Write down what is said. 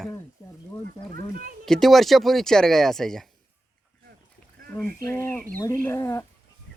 4 2 4 2. किती वर्षापूर्वी चार गाय असायच्या? आमचे वडील.